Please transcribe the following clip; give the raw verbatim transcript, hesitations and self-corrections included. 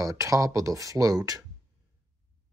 Uh, top of the float.